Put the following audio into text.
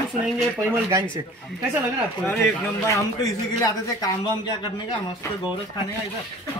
सुनेंगे परिमल गैंग से, कैसा लग रहा है आपको? अरे एक नंबर, हम तो इसी के लिए आते थे, काम वाम क्या करने का, मस्त गौरस खाने का इधर।